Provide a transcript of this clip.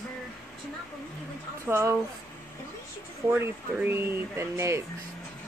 12:43 the next.